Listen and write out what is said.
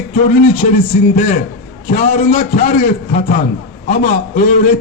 Sektörün içerisinde karına kar katan ama öğret.